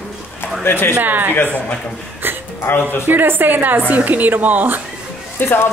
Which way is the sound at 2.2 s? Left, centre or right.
Right.